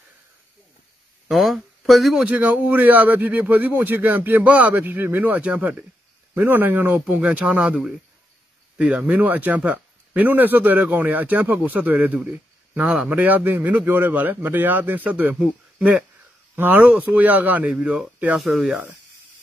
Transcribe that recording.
နော်။ ဖွဲ့စည်းပုံအခြေခံဥပဒေရပဲဖြစ်ဖြစ် ဖွဲ့စည်းပုံအခြေခံပြင်ပရပဲဖြစ်ဖြစ် မင်းတို့ကအကြမ်းဖက်တယ်။ မင်းတို့နိုင်ငံတော်ပုံကံခြားနာသူတွေ သိလား။ မင်းတို့ကအကြမ်းဖက်၊ မင်းတို့နဲ့ဆက်သွယ်တဲ့ကောင်တွေကအကြမ်းဖက်ကိုဆက်သွယ်တဲ့သူတွေ နားလား။ မတရားအသင်း မင်းတို့ပြောတဲ့ပါလေ မတရားအသင်းဆက်သွယ်မှုနဲ့ ငါတို့အစိုးရကနေပြီးတော့ တရားစွဲလို့ရတယ်။